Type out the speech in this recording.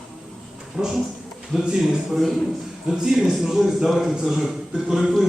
Прошу? Доцільність перевірки. Доцільність, можливість, давайте це вже підкоректуємо.